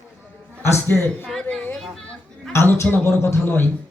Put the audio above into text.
আজকে আলোচনা বড় কথা নয়।